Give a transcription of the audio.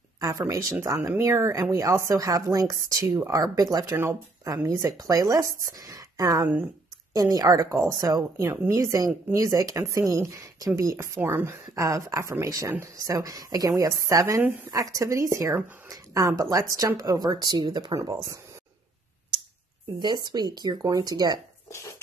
Affirmations on the mirror. And we also have links to our Big Life Journal music playlists in the article. So, you know, music and singing can be a form of affirmation. So again, we have 7 activities here, but let's jump over to the printables. This week, you're going to get